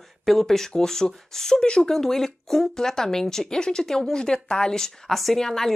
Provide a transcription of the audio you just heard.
pelo pescoço, subjugando ele completamente, e a gente tem alguns detalhes a serem analisados.